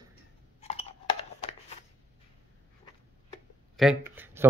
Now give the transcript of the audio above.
Okay, so